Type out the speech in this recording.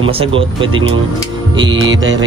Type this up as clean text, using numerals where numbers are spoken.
Masagot, pwede nyo i-direct.